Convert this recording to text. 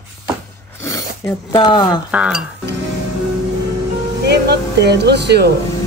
やったー。待って、どうしよう。